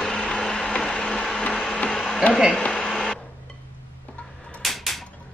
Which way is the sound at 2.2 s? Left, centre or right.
Left.